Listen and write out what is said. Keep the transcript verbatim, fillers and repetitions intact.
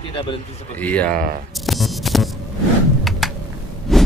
Tidak berhenti seperti Iya.